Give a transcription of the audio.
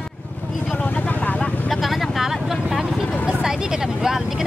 I jolona jang kalak, belakangna jang kalak, jual kami situ. Kesah idi ke kami jual, dike.